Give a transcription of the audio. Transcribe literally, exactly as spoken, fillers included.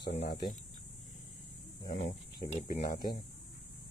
Saan natin? Yan o, silipin natin.